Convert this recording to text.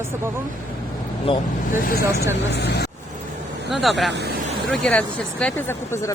Osobową? No. To jest duża oszczędność. No dobra, drugi raz dzisiaj w sklepie, zakupy zrobię.